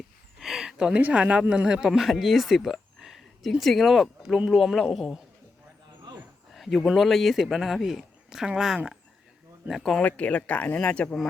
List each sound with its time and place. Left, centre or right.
0.3 s a sound: centre
1.1 s speech: centre
6.5 s speech: centre
10.0 s speech: centre